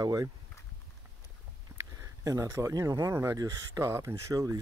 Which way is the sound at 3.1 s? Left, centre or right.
Right.